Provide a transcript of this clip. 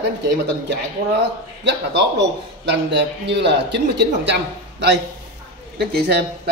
Các anh chị, mà tình trạng của nó rất là tốt luôn, lành đẹp như là 99%. Đây các anh chị xem.